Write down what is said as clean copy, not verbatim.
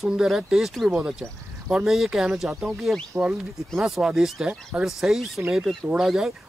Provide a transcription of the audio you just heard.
सुंदर है, टेस्ट भी बहुत अच्छा है। और मैं ये कहना चाहता हूँ कि ये फल इतना स्वादिष्ट है, अगर सही समय पे तोड़ा जाए।